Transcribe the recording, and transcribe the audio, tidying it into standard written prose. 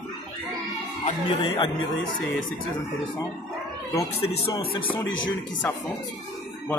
Admirer, admirer, c'est très intéressant. Donc, ce sont des jeunes qui s'affrontent. Voilà.